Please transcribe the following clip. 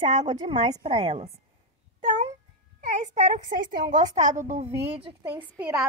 Água demais para elas. Então, espero que vocês tenham gostado do vídeo, que tenha inspirado.